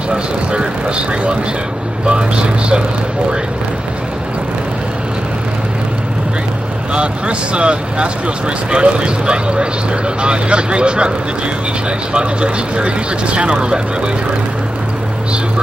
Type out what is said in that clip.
Third, +312 56748. Great. Chris, Astros race start for you tonight. You got a great trip. Did you think you could beat Rich's Hanover with the trip? Super.